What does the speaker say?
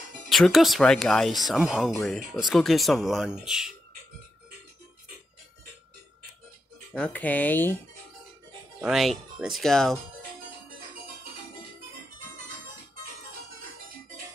Trico's right, guys. I'm hungry. Let's go get some lunch. Okay. Alright, let's go.